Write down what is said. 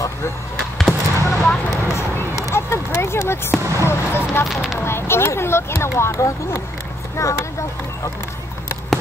At the bridge, it looks so cool because there's nothing in the way. And you can look in the water. No, I want to go here. Okay.